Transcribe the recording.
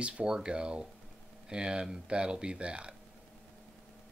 Four go, and that'll be that.